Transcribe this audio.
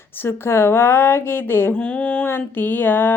ಸುಖವಾಗಿದೆ ಹ್ಞೂ ಅಂತೀಯ.